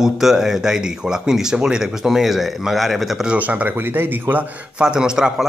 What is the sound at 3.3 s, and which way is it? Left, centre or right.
Speech, right.